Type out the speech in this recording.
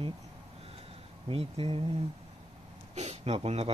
見て。まあこんな感